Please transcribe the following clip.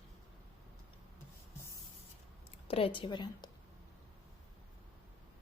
Третій варіант.